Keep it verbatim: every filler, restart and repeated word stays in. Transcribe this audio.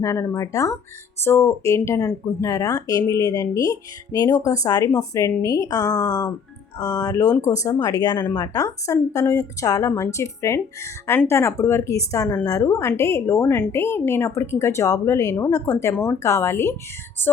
అనమాట. సో ఏంటని అనుకుంటున్నారా? ఏమీ లేదండి. నేను ఒకసారి మా ఫ్రెండ్ని లోన్ కోసం అడిగాను అనమాట. సో తను చాలా మంచి ఫ్రెండ్ అండ్ తను అప్పటి వరకు ఇస్తానన్నారు. అంటే లోన్ అంటే నేను అప్పటికి ఇంకా జాబ్లో లేను, నాకు కొంత అమౌంట్ కావాలి. సో.